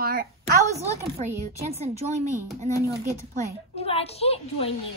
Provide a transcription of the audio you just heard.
I was looking for you. Jensen, join me, and then you'll get to play. But I can't join you.